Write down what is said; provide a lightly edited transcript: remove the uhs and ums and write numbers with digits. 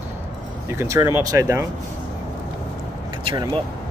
You can turn them upside down. You can turn them up.